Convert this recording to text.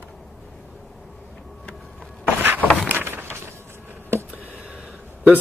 This